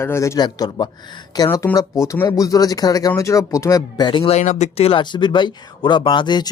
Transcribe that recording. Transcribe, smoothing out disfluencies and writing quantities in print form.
হয়ে গেছিলো একতরফা। কেননা তোমরা প্রথমে বুঝতে পারো যে খেলাটা কেমন হয়েছিল। প্রথমে batting line up দেখতে গেলে আরসিবির ভাই ওরা বানাতে।